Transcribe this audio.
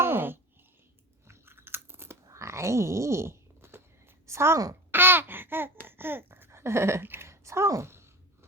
아이. 성. 성.